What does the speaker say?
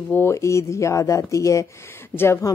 वो ईद याद आती है जब हम।